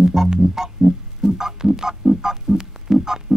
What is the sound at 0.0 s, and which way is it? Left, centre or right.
Music, centre.